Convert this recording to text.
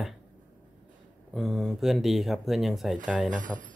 เพื่อนดีครับ เพื่อนยังใส่ใจนะครับ